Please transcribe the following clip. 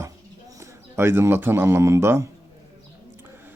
Aydınlatan anlamında.